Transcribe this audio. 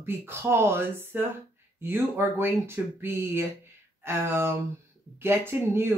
Because you are going to be getting